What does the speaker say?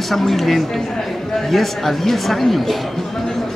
Muy lento y es a 10 años.